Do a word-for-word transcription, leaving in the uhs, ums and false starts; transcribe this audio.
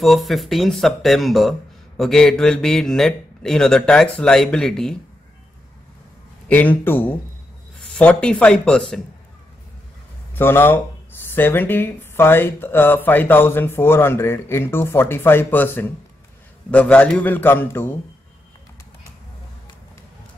For fifteenth September, okay, it will be net, you know, the tax liability into forty-five percent. So now seventy-five, uh, five thousand four hundred into forty-five percent, the value will come to